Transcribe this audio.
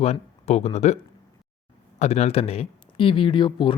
പോകുന്നത്. അതിനാൽ തന്നെ ഈ വീഡിയോ പൂർണ്ണ.